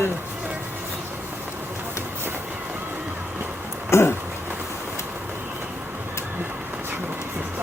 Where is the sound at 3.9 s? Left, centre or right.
Left.